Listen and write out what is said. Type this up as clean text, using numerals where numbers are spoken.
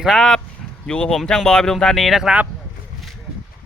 ครับ อยู่กับผมช่างบอยปทุมธานีนะครับ